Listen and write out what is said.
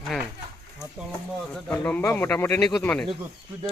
হ্যাঁ। হাত পা লম্বা আছে। লম্বা, মোটামুটি নিখুঁত মানে। নিখুঁত।